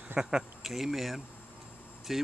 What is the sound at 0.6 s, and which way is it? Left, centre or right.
Speech, centre.